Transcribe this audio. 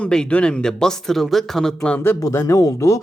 Bey döneminde bastırıldı, kanıtlandı. Bu da ne oldu?